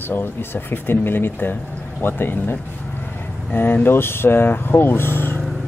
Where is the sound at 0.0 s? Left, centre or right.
Left.